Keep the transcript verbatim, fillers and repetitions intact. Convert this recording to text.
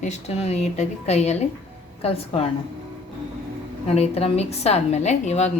ಇಷ್ಟನ್ನು ನೀಟಾಗಿ ಕೈಯಲ್ಲಿ ಕಲಿಸ್ಕೊಳ್ಳೋಣ. ನೋಡಿ, ಈ ಥರ ಮಿಕ್ಸ್ ಆದಮೇಲೆ ಇವಾಗ.